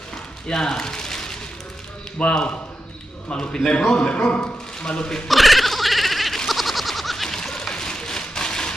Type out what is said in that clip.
Yeah. Wow. Malupit. LeBron, LeBron. Malupit.